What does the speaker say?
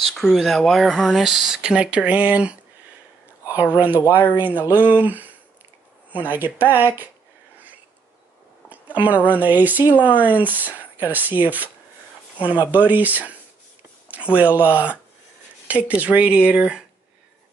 Screw that wire harness connector in. I'll run the wiring, the loom. When I get back, I'm gonna run the AC lines. I gotta see if one of my buddies will take this radiator.